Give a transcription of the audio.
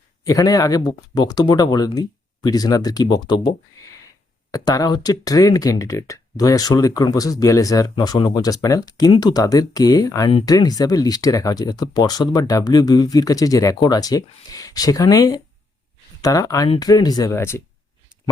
এখানে আগে বক্তব্যটা বলে দিই, পিটিশনারদের কি বক্তব্য। তারা হচ্ছে trend candidate, 2016 recruitment process, 42,949 panel, কিন্তু তাদেরকে আনট্রেন্ড হিসাবে লিস্টে রাখা হয়েছে। অর্থাৎ পর্ষদ বা ডাব্লিউবিবিপির কাছে যে রেকর্ড আছে সেখানে তারা আনট্রেন্ড হিসাবে আছে।